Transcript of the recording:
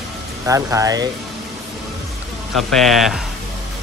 ร้านขาย กาแฟ